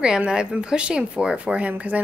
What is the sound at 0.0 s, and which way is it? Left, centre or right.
A woman's voice, centre.